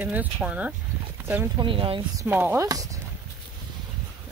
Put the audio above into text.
In this corner, 729 smallest.